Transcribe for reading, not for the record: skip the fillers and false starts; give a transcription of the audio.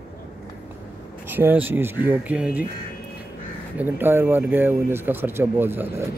6 इसकी ओके है जी, लेकिन टायर वायर गया हुआ जिसका ख़र्चा बहुत ज़्यादा है।